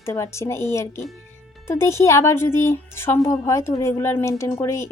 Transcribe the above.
পারছি না, এই আর কি। তো দেখি আবার যদি সম্ভব হয় তো রেগুলার মেনটেন করেই।